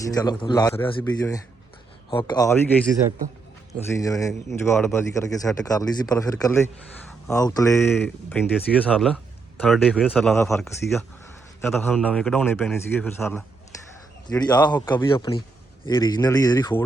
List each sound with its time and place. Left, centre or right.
0.1 s speech: centre
3.8 s speech: centre